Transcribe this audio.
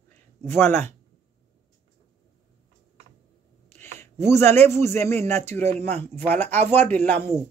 Voilà. Vous allez vous aimer naturellement. Voilà, avoir de l'amour.